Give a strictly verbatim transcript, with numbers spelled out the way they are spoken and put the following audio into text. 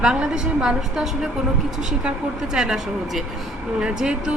বাংলাদেশের মানুষ তো আসলে কোনো কিছু স্বীকার করতে চায় না সহজে, যেহেতু।